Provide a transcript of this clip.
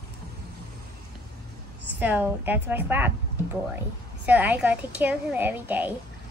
So that's my crab boy. So I gotta take care of him every day.